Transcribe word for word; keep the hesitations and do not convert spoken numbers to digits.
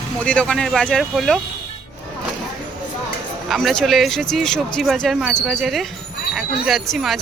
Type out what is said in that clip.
মুদি দোকানের বাজার হলো। আমরা চলে এসেছি সবজি বাজার, মাছ বাজারে। এখন যাচ্ছি মাছ।